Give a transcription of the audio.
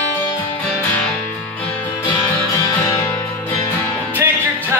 Take your time.